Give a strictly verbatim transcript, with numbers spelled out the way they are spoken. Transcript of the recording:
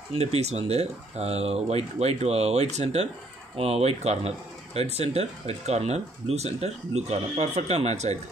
இந்த piece வந்து white white white center, white corner, red center, red corner, blue center, blue corner பர்ஃபெக்டாக match ஆயிருக்கு.